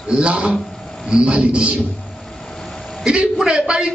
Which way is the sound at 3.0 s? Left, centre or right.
Right.